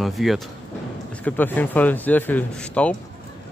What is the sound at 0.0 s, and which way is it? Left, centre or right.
Speech, centre.